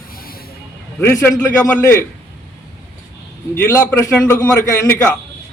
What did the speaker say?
రీసెంట్గా మళ్ళీ జిల్లా ప్రెసిడెంట్లకు మరి ఎన్నిక.